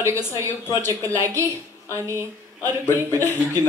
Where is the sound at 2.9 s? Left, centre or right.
Right.